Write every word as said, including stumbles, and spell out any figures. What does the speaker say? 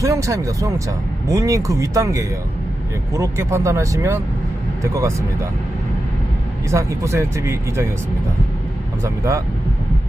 소형차입니다. 소형차. 모닝 그 윗단계예요. 예, 그렇게 판단하시면 될 것 같습니다. 이상 이포센티비 이장이었습니다. 감사합니다.